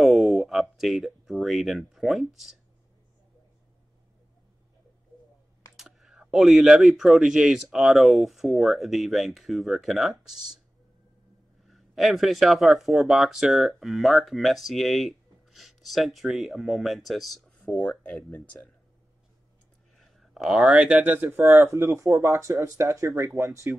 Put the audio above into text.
Update Brayden Point. Olli Juolevi, Proteges auto for the Vancouver Canucks. And finish off our four-boxer, Mark Messier, Century Momentous for Edmonton. All right, that does it for our little four-boxer of Stature Break 1, 2,